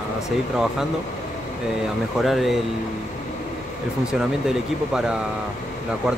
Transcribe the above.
A seguir trabajando, a mejorar el funcionamiento del equipo para la cuarta.